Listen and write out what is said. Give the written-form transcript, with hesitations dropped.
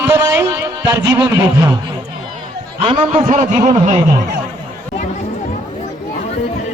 নাই তার জীবন বৃথা। আনন্দ ছাড়া জীবন হয় না।